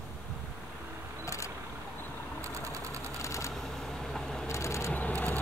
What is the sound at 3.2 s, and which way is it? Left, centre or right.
Typewriter, left.